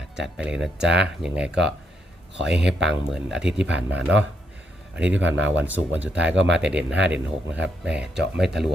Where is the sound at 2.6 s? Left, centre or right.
Right.